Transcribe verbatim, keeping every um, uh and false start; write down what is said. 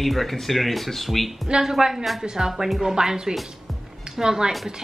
Favourite considering it's a sweet. That's a question you ask yourself when you go buying sweets. You want like potato.